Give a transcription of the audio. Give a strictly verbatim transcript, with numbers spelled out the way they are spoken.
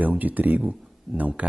Grão de trigo não cai.